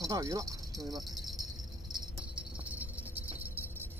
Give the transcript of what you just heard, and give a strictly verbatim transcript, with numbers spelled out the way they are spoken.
上大鱼了，兄弟们。